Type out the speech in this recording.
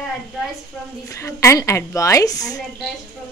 Advice from this book. And advice. And advice from.